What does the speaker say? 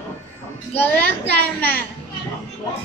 Galatasaray.